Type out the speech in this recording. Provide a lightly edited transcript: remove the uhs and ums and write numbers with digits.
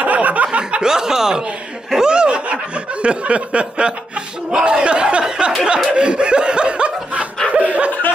Oh.